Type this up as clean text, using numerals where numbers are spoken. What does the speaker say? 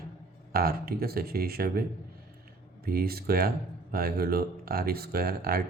আর, ঠিক আছে? সেই হিসাবে V square by হলো আর স্কোয়ার। আর।